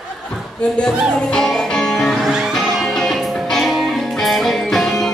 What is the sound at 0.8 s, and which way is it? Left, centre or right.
Music, centre.